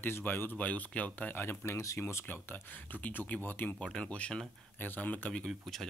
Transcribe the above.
Is BIOS, BIOS क्या होता है। आज हम पढ़ेंगे सीमोस क्या होता है, जो कि बहुत ही इंपॉर्टेंट क्वेश्चन है, एग्जाम में कभी कभी पूछा।